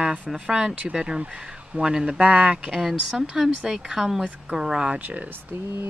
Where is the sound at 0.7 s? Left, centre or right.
Right.